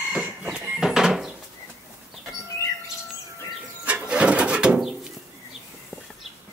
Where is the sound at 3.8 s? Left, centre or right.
Centre.